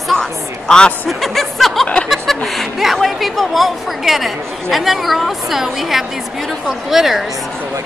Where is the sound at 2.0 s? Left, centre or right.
Centre.